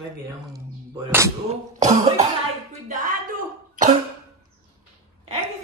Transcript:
Vai virar um bororô. Oi, pai, cuidado! É.